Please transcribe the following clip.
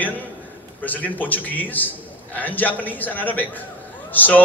Brazilian Portuguese, and Japanese and Arabic. So.